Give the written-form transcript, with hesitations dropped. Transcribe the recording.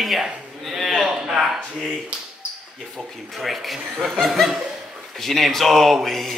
Yeah. Yeah. Matt G. You fucking prick. Because your name's Owen.